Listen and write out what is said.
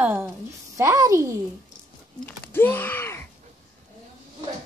You fatty. Bear.